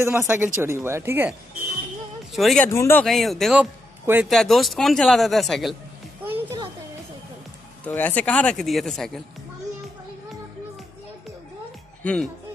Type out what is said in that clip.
तुम्हारा साइकिल चोरी हुआ है, ठीक है? चोरी क्या ढूंढो कहीं, देखो कोई तेरा दोस्त कौन चलाता था साइकिल? कोई नहीं चलाता है साइकिल। तो ऐसे कहाँ रख दिए थे साइकिल? मम्मी हमको इधर रखने बोलती है उधर।